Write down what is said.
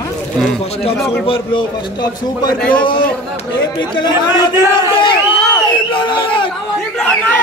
First half super bro, first half super bro. AP Telangana.